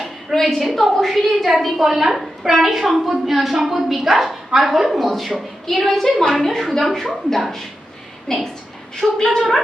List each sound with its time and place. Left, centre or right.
0.3 s a woman's voice: centre
8.3 s speech: centre